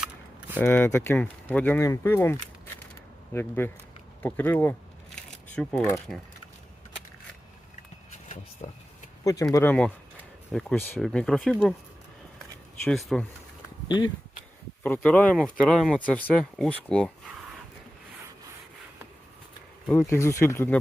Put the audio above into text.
Таким водяним пилом якби покрило всю поверхню. Ось так. Потім беремо якусь мікрофібру чисту і протираємо, втираємо це все у скло. Великих зусиль тут не